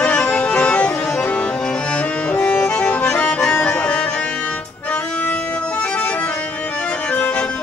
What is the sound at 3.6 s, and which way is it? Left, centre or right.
Music, left.